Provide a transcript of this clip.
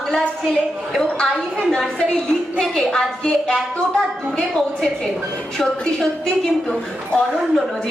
বাংলার ছেলে এবং IFA nursery league থেকে আজকে এতটা দূরে পৌঁছেছেন, সত্যি সত্যি কিন্তু অনন্য নজির।